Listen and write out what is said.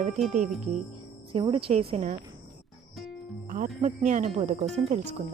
పార్వతీదేవికి శివుడు చేసిన ఆత్మజ్ఞాన బోధ కోసం తెలుసుకుందాం.